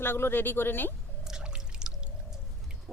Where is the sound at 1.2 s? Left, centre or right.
Centre.